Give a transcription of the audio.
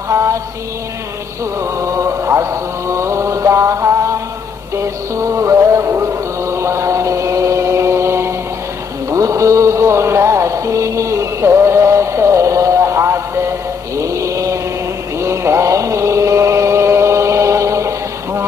අහසින් සූ 80,000 දෙසුව උතුමනේ. බුදු ගුණ සිහි කර කර අද එයින් පිනැමිනේ.